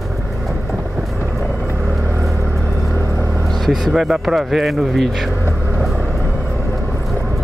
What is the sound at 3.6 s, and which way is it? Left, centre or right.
Speech, centre.